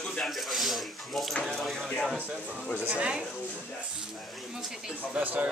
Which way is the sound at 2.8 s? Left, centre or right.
Centre.